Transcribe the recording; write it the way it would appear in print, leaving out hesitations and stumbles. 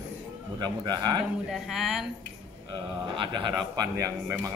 Mudah-mudahan ada harapan yang memang.